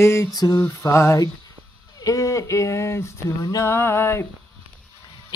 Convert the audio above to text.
To fight. It is tonight.